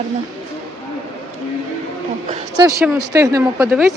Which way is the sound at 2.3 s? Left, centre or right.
Centre.